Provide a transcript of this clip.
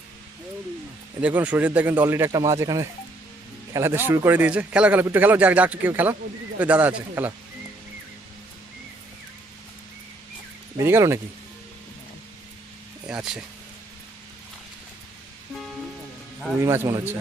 দেখুন সুরজিৎ দা কিন্তু অলরেডি একটা মাছ এখানে খেলাতে শুরু করে দিয়েছে। খেলা খেলা পিট্টু খেলো, যাক যাক কেউ খেলো, ওই দাদা আছে খেলা। বেরিয়ে গেল নাকি? আছে রুই মাছ মনে হচ্ছে।